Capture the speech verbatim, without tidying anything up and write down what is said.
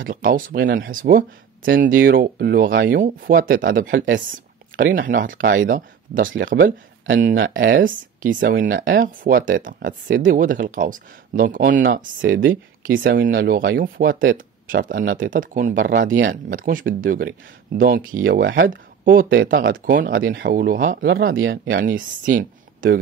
القوس بغينا نحسبوه، تنديرو le rayon fois thêta. هذا بحال S، قرينا حنا واحد القاعدة في الدرس اللي قبل ان S كيساوي لنا R fois thêta. هاد سي دي هو داك القوس، donc on a C D كيساوي لنا le rayon fois thêta، بشرط ان thêta تكون بالراديان ما تكونش بال degré. Donc هي واحد و thêta غتكون غادي نحولوها للراديان، يعني ستين.